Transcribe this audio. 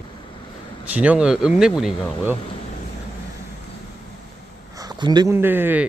진영은 읍내 분위기가 나고요. 군데군데.